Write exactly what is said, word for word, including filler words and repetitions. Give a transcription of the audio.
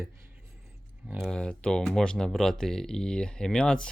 Е, то можна брати і Emiaz.